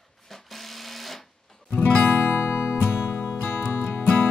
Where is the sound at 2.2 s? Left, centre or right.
Left.